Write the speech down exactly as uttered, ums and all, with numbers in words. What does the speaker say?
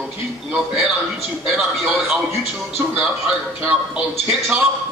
Keep, you know, and on YouTube, and I be on on YouTube too now. I ain't gonna count. On TikTok.